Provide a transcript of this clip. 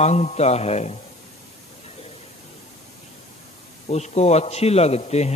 मांगता है, उसको अच्छी लगते हैं।